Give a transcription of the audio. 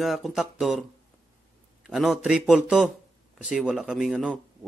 Contactor, ano, triple to. Kasi wala kaming ano,